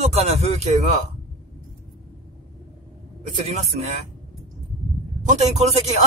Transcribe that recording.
どかな風景が映りますね。本当にこの先